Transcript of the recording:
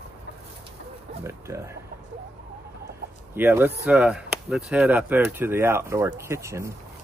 But yeah, let's head up there to the outdoor kitchen.